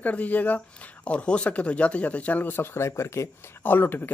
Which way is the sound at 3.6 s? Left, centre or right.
Left.